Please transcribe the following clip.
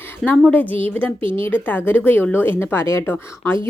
നമ്മുടെ ജീവിതം പിന്നീട് തകരുകയുള്ളൂ എന്ന് പറയട്ടോ. അയ്യോ.